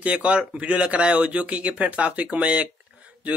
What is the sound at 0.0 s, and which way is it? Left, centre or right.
Speech, right.